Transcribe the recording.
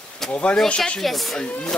On va aller en chercher une autre. Allez,